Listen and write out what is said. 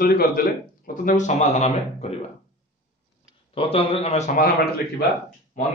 କରିଦେଲେ। ବର୍ତ୍ତମାନ ତାକୁ ସମାଧାନ ଆମେ କରିବା। ତ ବର୍ତ୍ତମାନ ଆମେ ସମାଧାନ ବାଟରେ ଲେଖିବା।